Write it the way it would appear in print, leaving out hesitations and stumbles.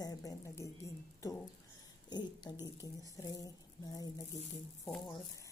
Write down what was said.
7 nagiging 2, 8 nagiging 3, 9 nagiging 4.